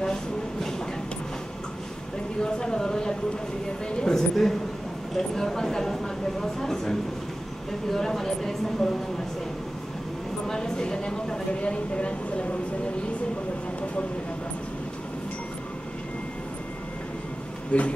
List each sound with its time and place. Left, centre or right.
0.0 s a sound: centre
2.4 s speech: left
10.4 s speech: centre
17.7 s speech: left